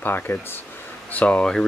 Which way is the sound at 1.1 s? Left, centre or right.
Left.